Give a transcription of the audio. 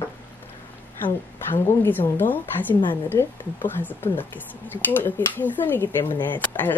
한 반 공기 정도 다진 마늘을 듬뿍 한 스푼 넣겠습니다. 그리고 여기 생선이기 때문에